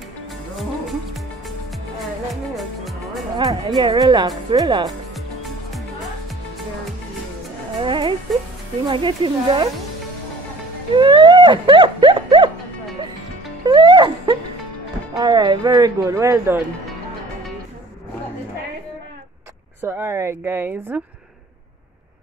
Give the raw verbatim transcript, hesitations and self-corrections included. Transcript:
No. Alright, let me help you now. Relax. Uh, yeah, relax, relax. Very serious. All right. You might get him done. All right, very good. Well done. So, all right, guys.